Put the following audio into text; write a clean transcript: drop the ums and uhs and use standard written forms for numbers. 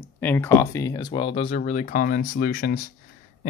And coffee as well. Those are really common solutions.